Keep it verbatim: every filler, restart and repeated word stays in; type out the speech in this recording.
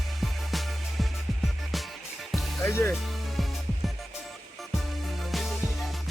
এই যে।